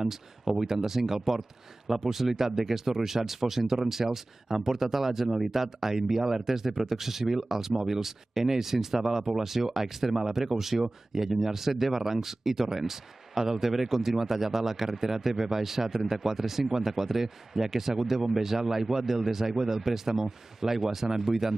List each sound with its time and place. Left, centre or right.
0.5 s speech: centre